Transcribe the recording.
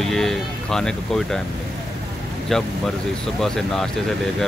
ये खाने का कोई टाइम नहीं, जब मर्ज़ी, सुबह से नाश्ते से लेकर।